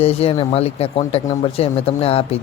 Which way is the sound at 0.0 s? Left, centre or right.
Left.